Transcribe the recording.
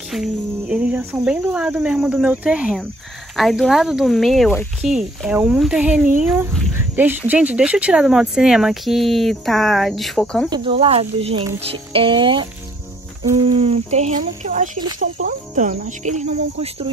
Que eles já são bem do lado mesmo do meu terreno. Aí do lado do meu aqui é um terreninho. Gente, deixa eu tirar do modo cinema que tá desfocando. Do lado, gente, é um terreno que eu acho que eles estão plantando. Acho que eles não vão construir.